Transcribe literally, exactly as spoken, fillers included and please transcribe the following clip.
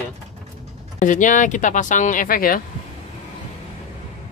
Selanjutnya kita pasang efek ya.